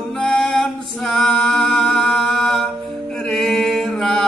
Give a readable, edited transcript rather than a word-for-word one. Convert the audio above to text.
Sarira.